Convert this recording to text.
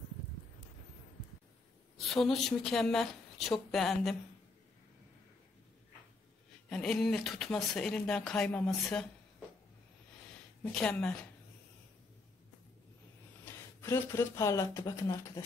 Sonuç mükemmel. Çok beğendim. Yani elinle tutması, elinden kaymaması mükemmel. Pırıl pırıl parlattı bakın arkadaşlar.